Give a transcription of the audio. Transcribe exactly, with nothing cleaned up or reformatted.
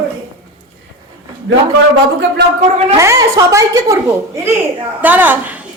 Block করো, বাবুকে block করবে না? হ্যাঁ, সবাইকে করব। দাঁড়া।